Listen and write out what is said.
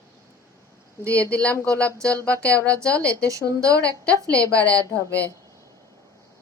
দিয়ে দিলাম গোলাপ জল বা কেওড়া জল, এতে সুন্দর একটা ফ্লেভার অ্যাড হবে।